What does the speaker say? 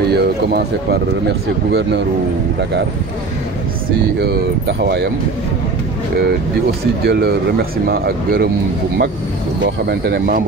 Commencer par remercier gouverneur u Dakar si taxawaayam, di aussi jël remerciement ak gërëm bu mag boo xamante ne membre.